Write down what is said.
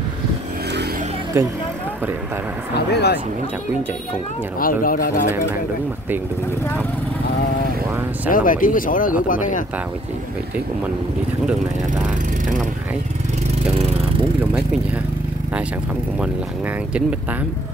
Kênh Đất Bà Rịa Vũng Tàu Phong xin kính chào quý anh chị cùng các nhà đầu tư. Hôm nay em đang đứng mặt tiền đường nhựa thông của xã Long Mỹ, tỉnh Bà Rịa Vũng Tàu. Vị trí của mình đi thẳng đường này là ra thị trấn Long Hải chừng 4 km quý vị ha. Đây, sản phẩm của mình là ngang 9,8 m.